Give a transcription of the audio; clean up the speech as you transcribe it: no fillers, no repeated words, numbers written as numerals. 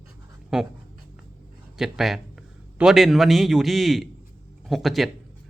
6 7 8 ตัวเด่นวันนี้อยู่ที่ 6 กับ 7